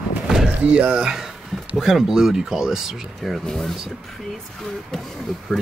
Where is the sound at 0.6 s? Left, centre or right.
Right.